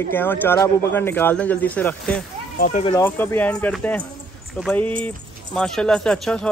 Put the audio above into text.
क्या हूँ चारा अबू बकर निकाल दें, जल्दी से रखते हैं और फिर व्लॉग को भी एंड करते हैं। तो भाई माशाल्लाह से अच्छा।